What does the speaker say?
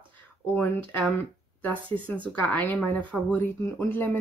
Und das hier sind sogar eine meiner Favoriten und Lemon.